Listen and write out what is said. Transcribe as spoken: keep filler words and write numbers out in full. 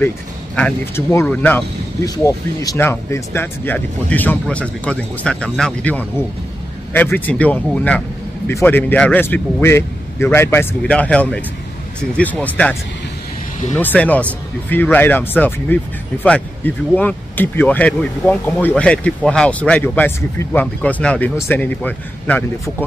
And if tomorrow now this war finish now, then start their deportation process, because they go start them now. E dey on hold. Everything dey on hold now. Before they mean they arrest people where they ride bicycle without helmet. Since this one starts, they no send us. You feel ride themselves. You know, if, in fact, if you want keep your head, or if you want come on your head, keep for house, ride your bicycle, if you do am, because now they no send anybody. Now then they focus.